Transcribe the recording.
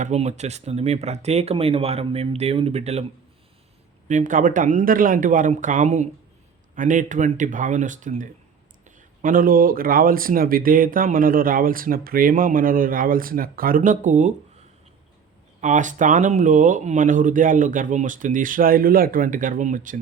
గర్వం వచ్చేస్తుంది. మేము ప్రత్యేకమైన వారం, మేము దేవుని బిడ్డలం, మేము కాబట్టి అందరిలాంటి వారం కాము అనేటువంటి భావన వస్తుంది. మనలో రావాల్సిన విధేయత, మనలో రావాల్సిన ప్రేమ, మనలో రావాల్సిన కరుణకు ఆ స్థానంలో మన హృదయాల్లో గర్వం వస్తుంది. ఇశ్రాయేలులో అటువంటి గర్వం వచ్చింది.